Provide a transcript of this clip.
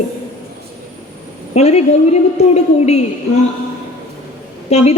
വളരെ ഗൗരവത്തോടു കൂടി ആ കവിത.